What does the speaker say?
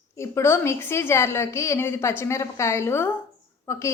ఇప్పుడు మిక్సీ జార్లోకి 8 పచ్చిమిరపకాయలు, ఒక